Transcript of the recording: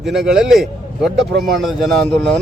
ದಿನಗಳಲ್ಲಿ ದೊಡ್ಡ ಪ್ರಮಾಣದ ಜನ ಆಂದೋಲನವನ್ನು.